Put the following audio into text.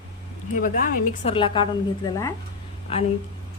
हे बघा, मी मिक्सरला काढून घेतलेला आहे आणि.